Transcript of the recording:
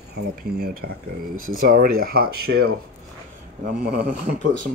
Jalapeno tacos. It's already a hot shell, and I'm gonna put some